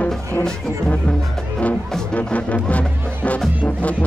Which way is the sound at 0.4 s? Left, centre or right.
Left.